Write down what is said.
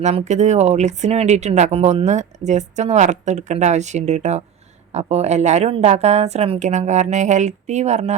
നമുക്കിത് ഹോർലിക്സിന് വേണ്ടിയിട്ട് ഉണ്ടാക്കുമ്പോൾ ഒന്ന് ജസ്റ്റ് ഒന്ന് വറുത്തെടുക്കേണ്ട ആവശ്യമുണ്ട് കേട്ടോ. അപ്പോൾ എല്ലാവരും ഉണ്ടാക്കാൻ ശ്രമിക്കണം. കാരണം ഹെൽത്തി പറഞ്ഞാൽ.